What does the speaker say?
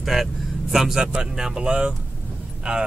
That thumbs up button down below.